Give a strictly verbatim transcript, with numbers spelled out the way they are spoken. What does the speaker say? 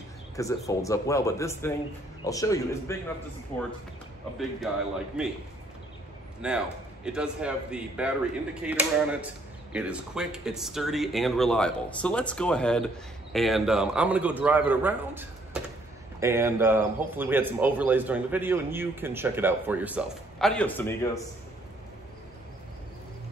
'cause it folds up well. But this thing, I'll show you, is big enough to support a big guy like me. Now, it does have the battery indicator on it. It is quick, it's sturdy, and reliable. So let's go ahead and um, I'm gonna go drive it around, and um, hopefully we had some overlays during the video and you can check it out for yourself. Adios, amigos.